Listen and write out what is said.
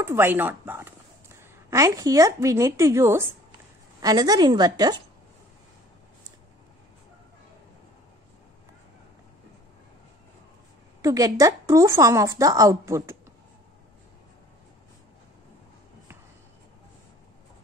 Y naught bar. And here we need to use another inverter to get the true form of the output.